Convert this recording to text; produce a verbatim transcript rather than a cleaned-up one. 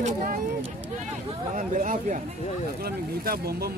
Jangan bil afiyah. Kita bom bom.